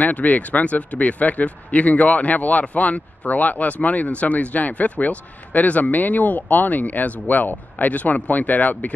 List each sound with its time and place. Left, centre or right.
0.0 s speech: left